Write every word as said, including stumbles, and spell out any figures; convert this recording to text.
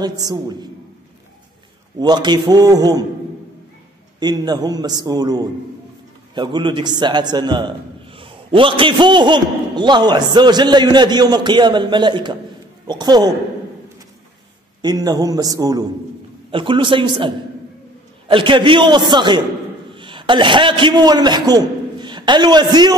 غيتسول. وقفوهم إنهم مسؤولون. أقول له ديك الساعات أنا وقفوهم، الله عز وجل ينادي يوم القيامة الملائكة وقفوهم إنهم مسؤولون. الكل سيسأل، الكبير والصغير، الحاكم والمحكوم، الوزير.